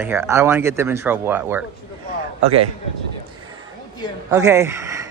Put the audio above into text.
Here, I don't want to get them in trouble at work. Okay. Okay.